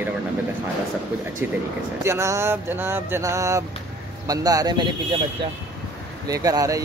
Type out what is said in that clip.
वरना मैं दिखा रहा सब कुछ अच्छी तरीके से। जनाब जनाब जनाब, बंदा आ रहा है मेरे पीछे, बच्चा लेकर आ रहा है।